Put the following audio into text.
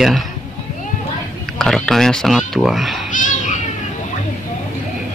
Ya, karakternya sangat tua.